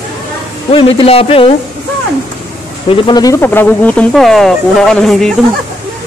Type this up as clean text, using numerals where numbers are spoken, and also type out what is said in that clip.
Uy, may tilapia oh. Saan? Pwede pala dito pag nagugutom ka, kuha ka naman dito.